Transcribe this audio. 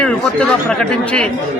విపత్తుగా ప్రకటించి.